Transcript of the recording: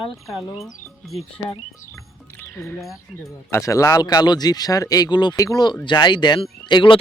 লাল কালো জিপসার এগুলা ব্যবহার। আচ্ছা, লাল কালো জিপসার এগুলো যাই দেন, এগুলো।